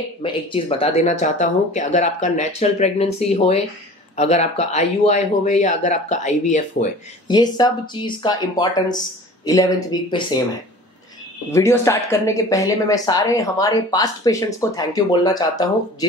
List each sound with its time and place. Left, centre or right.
0.2 s a man's voice: centre
11.5 s a man's voice: centre